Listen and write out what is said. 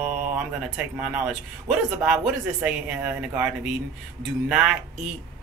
I'm going to take my knowledge. What is the Bible? What does it say in the Garden of Eden? Do not eat.